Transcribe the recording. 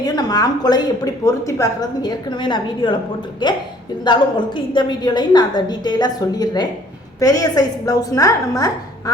நம்ம ஆம்கோலை எப்படி பொருத்தி பார்க்குறதுன்னு ஏற்கனவே நான் வீடியோவில் போட்டிருக்கேன். இருந்தாலும் உங்களுக்கு இந்த வீடியோலையும் நான் அதை டீட்டெயிலாக சொல்லிடுறேன். பெரிய சைஸ் ப்ளவுஸ்னால் நம்ம